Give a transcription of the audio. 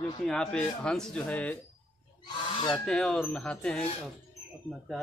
जो कि यहाँ पे हंस जो है रहते हैं और नहाते हैं और अपना।